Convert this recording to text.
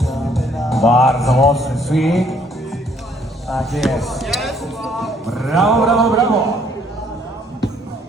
Bardzo mocny swing. Tak jest. Brawo, brawo, brawo.